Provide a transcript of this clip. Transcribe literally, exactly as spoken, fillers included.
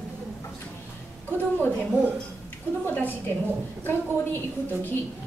子供でも子供たちでも学校に行くとき。